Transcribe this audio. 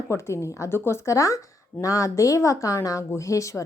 ಕೊಡ್ತೀನಿ. ಅದಕ್ಕೋಸ್ಕರ ನಾ ದೇವ ಕಾಣ ಗುಹೇಶ್ವರ.